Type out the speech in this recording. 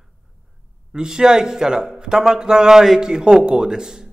西谷駅から二俣川駅方向です。